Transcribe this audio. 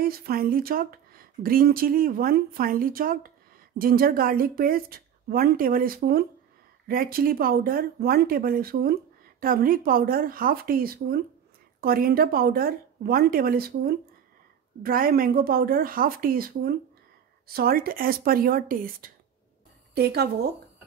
Finely chopped, green chili 1 finely chopped, ginger garlic paste 1 tablespoon, red chili powder 1 tablespoon, turmeric powder half teaspoon, coriander powder 1 tablespoon, dry mango powder half teaspoon, salt as per your taste. Take a wok.